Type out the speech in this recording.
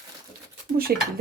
Bu şekilde.